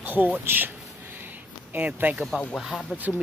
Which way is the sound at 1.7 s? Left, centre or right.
Right.